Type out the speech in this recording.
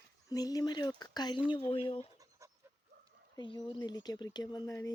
നെല്ലിമരമൊക്കെ കരിഞ്ഞു പോയോ? അയ്യോ, നെല്ലിക്ക പറിക്കാൻ വന്നാണ്.